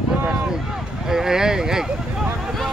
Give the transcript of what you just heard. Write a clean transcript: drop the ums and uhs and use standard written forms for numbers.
Hey, hey, hey, hey.